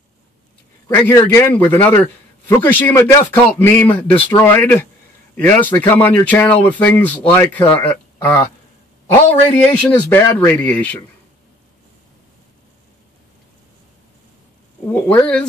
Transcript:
Greg here again with another Fukushima Death Cult meme destroyed. Yes, they come on your channel with things like, all radiation is bad radiation. Where is